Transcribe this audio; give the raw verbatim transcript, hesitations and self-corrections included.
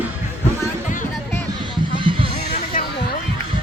เอามาตรงธีรเทพ ไม่ใช่ของผม